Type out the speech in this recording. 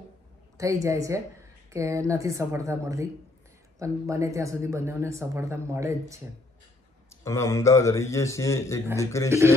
થઈ જાય છે કે નથી સફળતા મળતી, પણ બને ત્યાં સુધી બંનેને સફળતા મળે જ છે. અમે અમદાવાદ રહીએ છીએ. એક દીકરી છે.